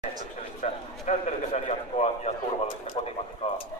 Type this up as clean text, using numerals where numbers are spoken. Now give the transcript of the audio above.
Menestyksellistä näyttelykesän jatkoa ja turvallista kotimatkaa.